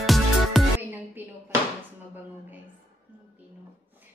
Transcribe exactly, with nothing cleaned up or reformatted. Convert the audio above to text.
Amoy ng pino para mas mabango guys. Ng pino.